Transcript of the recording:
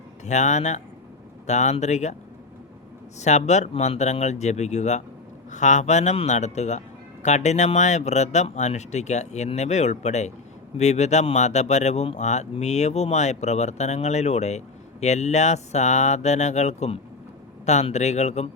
ധ്യാന, താന്ത്രിക ശബർ മന്ത്രങ്ങൾ ജപിക്കുക, ഹവനം നടത്തുക, കഠിനമായ വ്രതം അനുഷ്ഠിക്കുക എന്നിവയുൾപ്പെടെ വിവിധ മതപരവും ആത്മീയവുമായ പ്രവർത്തനങ്ങളിലൂടെ എല്ലാ സാധനകൾക്കും തന്ത്രികൾക്കും.